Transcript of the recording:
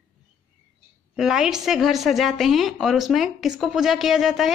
Light से घर सजाते हैं और उसमें किसको पूजा किया जाता है?